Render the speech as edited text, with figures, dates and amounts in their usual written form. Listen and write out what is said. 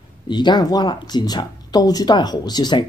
而家嘅烏克蘭戰場到處都係好消息。